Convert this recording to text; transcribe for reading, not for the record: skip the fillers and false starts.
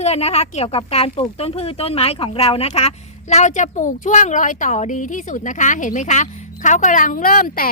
อนๆนะคะ เกี่ยวกับการปลูกต้นพืชต้นไม้ของเรานะคะ เราจะปลูกช่วงรอยต่อดีที่สุดนะคะ เห็นไหมคะเขากำลังเริ่มแต